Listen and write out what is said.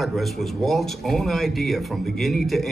Progress was Walt's own idea from beginning to